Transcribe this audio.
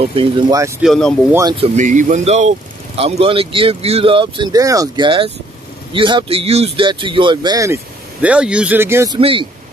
Philippines and why it's still number one to me, even though I'm going to give you the ups and downs, guys. You have to use that to your advantage. They'll use it against me.